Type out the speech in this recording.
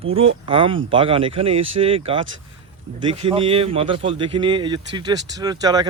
পুরো আম বাগান, এখানে এসে গাছ দেখে নিয়ে, মাদার ফল দেখে নিয়ে, এই যে 3 টেস্টের চারা।